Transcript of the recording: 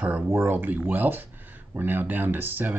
Her worldly wealth. We're now down to 7.